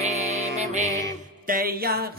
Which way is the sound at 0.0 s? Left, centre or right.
Right.